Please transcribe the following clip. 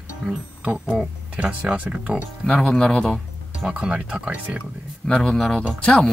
とを照らし合わせると、なるほどなるほど。まあ、かなり高い精度で。なるほどなるほど。じゃあも